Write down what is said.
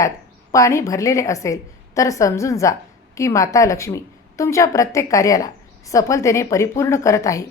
पाणी भरलेले असेल तर समजून जा की माता लक्ष्मी तुमच्या प्रत्येक कार्याला सफलतेने परिपूर्ण करत आहे.